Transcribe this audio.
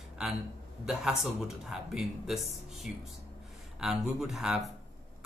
And the hassle wouldn't have been this huge, and we would have